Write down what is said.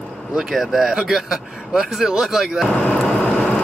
Look at that. Oh god, why does it look like that?